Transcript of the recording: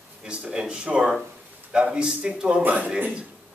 Is to ensure that we stick to our mandate.